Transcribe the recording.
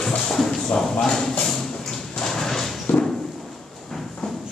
Insomma.